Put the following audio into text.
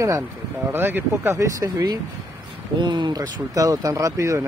Impresionante, la verdad que pocas veces vi un resultado tan rápido en